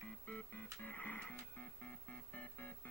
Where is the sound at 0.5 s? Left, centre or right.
Left.